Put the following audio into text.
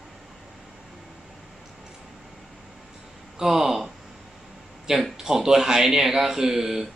ก็ อย่างของตัวไทยเนี่ยก็คือ